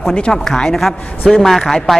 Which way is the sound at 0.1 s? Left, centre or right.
Centre.